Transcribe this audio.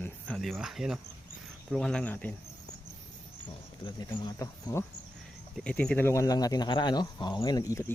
Oh, di ba? Yan oh. Tulungan lang natin. Oh, tulad nitong mga to. Oh. Ito yung tinulungan lang natin nakaraan, oh. Oh, ngayon nag-ikot.